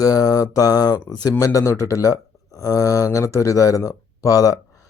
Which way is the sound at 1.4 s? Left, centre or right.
Left.